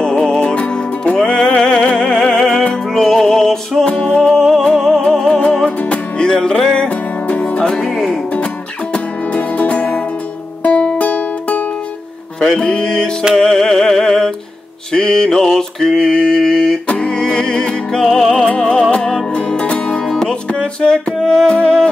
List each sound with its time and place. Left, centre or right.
0.0 s music: left
3.8 s music: left
4.2 s music: centre
8.9 s music: left
12.5 s music: centre
14.9 s mantra: centre
15.9 s a sound: centre
16.8 s music: left
19.3 s music: left